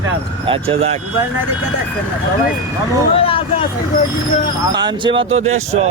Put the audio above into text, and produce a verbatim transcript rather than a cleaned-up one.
আচ্ছা যাক, আনছে মাত্র দেড়শো।